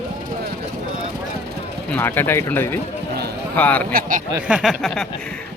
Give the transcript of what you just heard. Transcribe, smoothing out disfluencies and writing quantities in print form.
నాకంటే హైట్ ఉండదు ఇది. వారిని.